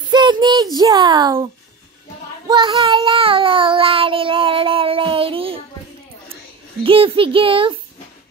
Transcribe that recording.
Sydney Joe. Well, hello, little lady, lady, lady. Goofy goof.